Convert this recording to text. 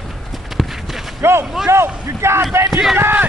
Go, go! You got it, baby, you got it!